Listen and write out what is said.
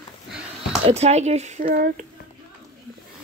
A tiger shark.